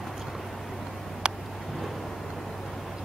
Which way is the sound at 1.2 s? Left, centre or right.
Right.